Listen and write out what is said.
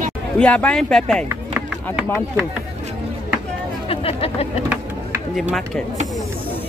We are buying pepper and tomatoes in the market.